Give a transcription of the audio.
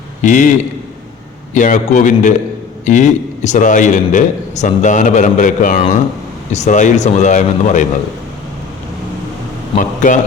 ഈ യാക്കൂബിന്റെ, ഈ ഇസ്രായേലിന്റെ സന്താന പരമ്പരക്കാണ് ഇസ്രായേൽ സമുദായം എന്ന് പറയുന്നത്. മക്ക